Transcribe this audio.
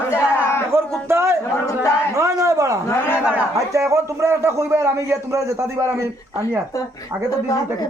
Acre কুত্তায় নয় নয় বাড়া। আচ্ছা, এখন তোমরা একটা কইবার, আমি গিয়া তোমরা যেটা দিবার আমি আনিয়া আগে তো দিছি।